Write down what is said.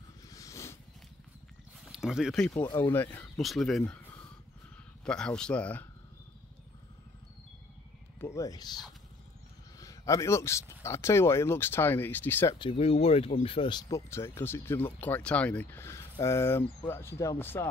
And I think the people that own it must live in that house there. But this, and it looks, I tell you what, it looks tiny. It's deceptive. We were worried when we first booked it because it did look quite tiny. We're actually down the side.